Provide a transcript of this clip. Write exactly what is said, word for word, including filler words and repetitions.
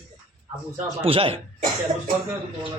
આ પૂછા પૂછાય. પહેલું સ્થળ કયું હતું?